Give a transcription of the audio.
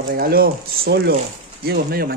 Regaló solo. Diego es medio.